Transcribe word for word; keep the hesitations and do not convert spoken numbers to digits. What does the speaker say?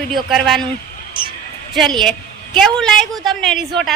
Video કરવાનું. ચલીએ, કેવું લાગ્યું તમને રિઝોર્ટ?